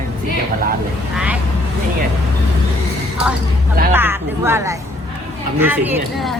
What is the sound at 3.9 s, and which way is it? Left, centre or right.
Speech, centre.